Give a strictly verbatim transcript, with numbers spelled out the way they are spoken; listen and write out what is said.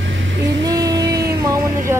Ini mau menuju.